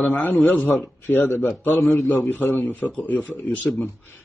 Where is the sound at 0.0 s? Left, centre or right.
Left.